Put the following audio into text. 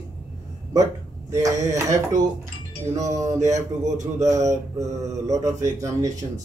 But they have to, they have to go through the lot of examinations.